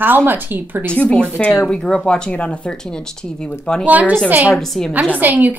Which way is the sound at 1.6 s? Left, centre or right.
Centre.